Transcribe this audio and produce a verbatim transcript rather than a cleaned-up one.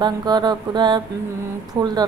ବାବାଙ୍କର ପୁରା ଫୁଲ୍।